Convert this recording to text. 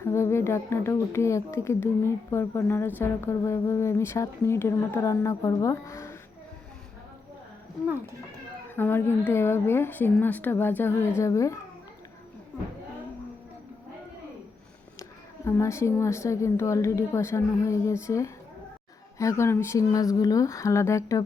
এভাবে ঢাকনাটা উঠিয়ে 1 থেকে 2 মিনিট পর পর নাড়াচাড়া করবো। এভাবে আমি 7 মিনিটের মতো রান্না করব। আমার কিন্তু এভাবে শিং মাছটা ভাজা হয়ে যাবে। আমার শিং মাছটা কিন্তু অলরেডি কষানো হয়ে গেছে। এখন আমি শিং মাছগুলো আলাদা একটা